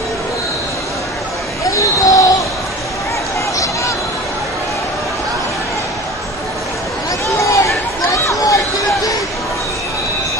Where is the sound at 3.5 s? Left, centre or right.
Left.